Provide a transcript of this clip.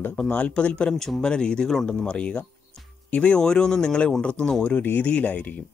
അപ്പോൾ 40-ൽ പരം ചുംബന രീതികളുണ്ടെന്നും അറിയുക. ഇവയോരോന്നും നിങ്ങളെ ഉണർത്തുന്ന ഓരോ രീതിയിലായിരിക്കും.